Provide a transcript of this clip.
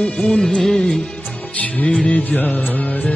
उन्हें छेड़े जा।